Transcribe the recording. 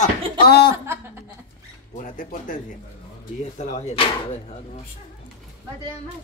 Ah. Apúrate, Hortensia. Y esta la vas a llenar otra vez, ¿ah? No. Va a tener más.